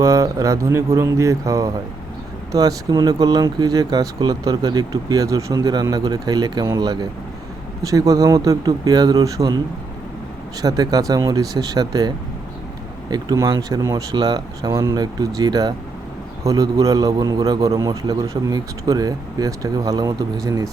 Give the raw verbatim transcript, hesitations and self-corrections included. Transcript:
বা রাঁধুনি ফোড়ন দিয়ে খাওয়া হয়। তো আজকে মনে করলাম কি যে কাঁচকলার তরকারি একটু পেঁয়াজ রসুন দিয়ে রান্না করে খাইলে কেমন লাগে। তো সেই কথা মতো একটু পেঁয়াজ রসুন সাথে কাঁচামরিচের সাথে একটু মাংসের মশলা, সামান্য একটু জিরা, হলুদ গুঁড়া, লবণ গুঁড়া, গরম মশলা গুঁড়ো সব মিক্সড করে পেঁয়াজটাকে ভালো মতো ভেজে নিয়েছি।